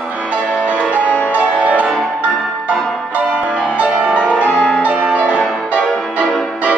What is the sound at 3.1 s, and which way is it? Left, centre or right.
Music, right.